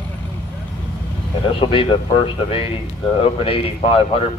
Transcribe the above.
And this will be the first of 80, the open 8,500.